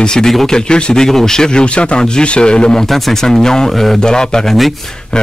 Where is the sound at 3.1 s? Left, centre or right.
Centre.